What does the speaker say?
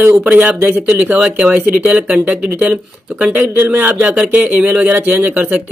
ऊपर ही आप देख सकते हो लिखा हुआ है KYC detail, contact detail. तो कंटेक्ट डिटेल में आप जाकर के ईमेल वगैरह चेंज कर सकते हो।